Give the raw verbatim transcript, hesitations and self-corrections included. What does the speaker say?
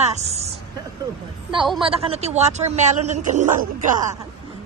Nauma na kano ti watermelon ng kan mangga.